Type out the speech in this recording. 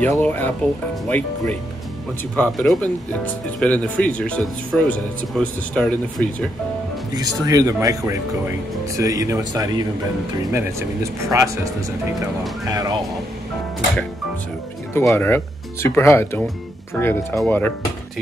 Yellow apple and white grape. Once you pop it open, it's been in the freezer, so it's frozen. It's supposed to start in the freezer. You can still hear the microwave going, so that you know it's not even been 3 minutes. I mean, this process doesn't take that long at all. Okay, so you get the water out. Super hot, don't forget it's hot water.